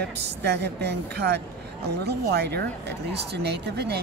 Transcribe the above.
That have been cut a little wider, at least an eighth of an inch.